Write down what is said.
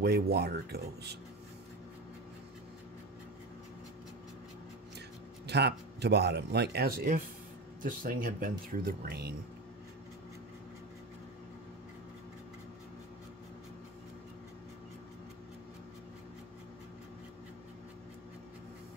Way water goes. Top to bottom, like as if this thing had been through the rain.